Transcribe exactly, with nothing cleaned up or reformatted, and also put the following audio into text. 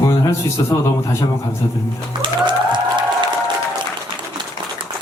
공연을 할 수 있어서 너무 다시 한번 감사드립니다.